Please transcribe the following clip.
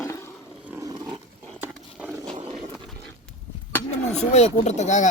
இன்னமும் சுவையை கூட்டுறதுக்காக.